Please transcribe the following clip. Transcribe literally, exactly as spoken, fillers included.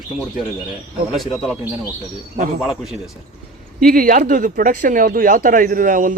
ವಿಷ್ಣುಮೂರ್ತಿ ಅವರು ಇದ್ದಾರೆ. ನಾವೆಲ್ಲ ಶಿರಾ ತಾಲೂಕಿನಿಂದನೇ ಹೋಗ್ತಾ ಇದ್ವಿ. ನಮಗೆ ಭಾಳ ಖುಷಿ ಇದೆ ಸರ್. ಈಗ ಯಾರ್ದು ಇದು ಪ್ರೊಡಕ್ಷನ್ ಯಾವುದು, ಯಾವ ಥರ ಇದ್ರ ಒಂದು?